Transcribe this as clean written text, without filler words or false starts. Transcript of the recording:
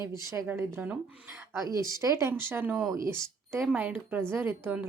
ವಿಷಯಗಳಿದ್ರೂ, ಎಷ್ಟೇ ಟೆನ್ಷನ್ನು, ಎಷ್ಟೇ ಮೈಂಡಿಗೆ ಪ್ರೆಷರ್ ಇತ್ತು ಅಂದರೂ.